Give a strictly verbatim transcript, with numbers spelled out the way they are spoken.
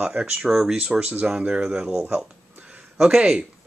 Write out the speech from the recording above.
Extra resources on there that'll help. Okay.